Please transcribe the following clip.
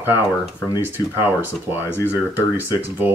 Power from these two power supplies. These are 36 volt.